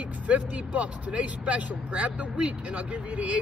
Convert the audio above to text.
50 bucks. Today's special. Grab the week and I'll give you the